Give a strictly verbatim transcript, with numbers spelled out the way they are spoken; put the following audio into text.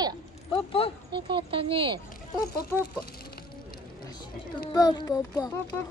ポポ。よかったね。ポポポポ。ポポポ。ポポ。